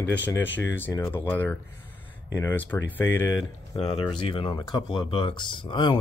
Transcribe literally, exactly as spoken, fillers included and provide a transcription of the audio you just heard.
Condition issues, you know, the leather, you know, is pretty faded. Uh, there was even on a couple of books. I only